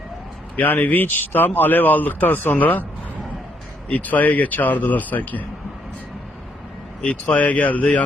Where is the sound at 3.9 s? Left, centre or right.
Left.